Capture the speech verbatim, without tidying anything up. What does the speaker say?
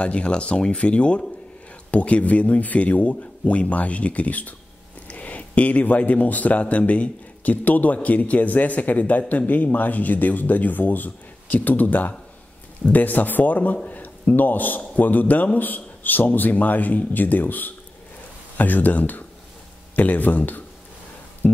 Em relação ao inferior, porque vê no inferior uma imagem de Cristo. Ele vai demonstrar também que todo aquele que exerce a caridade também é imagem de Deus, dadivoso, que tudo dá. Dessa forma, nós, quando damos, somos imagem de Deus, ajudando, elevando.